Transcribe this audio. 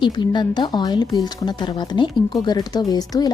ఈ పిండి అంతా ఆయిల్ని పీల్చుకున్న తర్వాతనే ఇంకో గరిటతో వేస్తూ ఇలా.